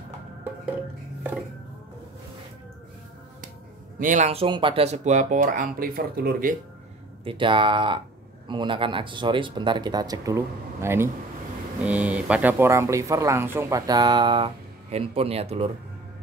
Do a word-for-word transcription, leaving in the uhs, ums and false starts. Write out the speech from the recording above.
Ini langsung pada sebuah power amplifier dulur nggih. Tidak menggunakan aksesoris. Bentar kita cek dulu. Nah ini, ini pada power amplifier langsung pada handphone ya dulur.